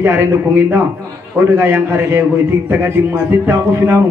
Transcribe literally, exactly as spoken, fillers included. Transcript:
Jarende konginda o daga yankare xe goy ti taga dimma ti taxu finanu.